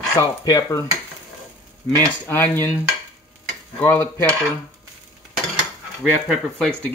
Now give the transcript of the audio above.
Salt, pepper, minced onion, garlic pepper, red pepper flakes to